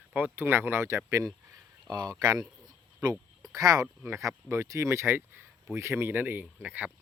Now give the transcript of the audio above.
เพราะทุ่งนาของเราจะเป็นการปลูกข้าวนะครับ โดยที่ไม่ใช้ปุ๋ยเคมีนั่นเองนะครับ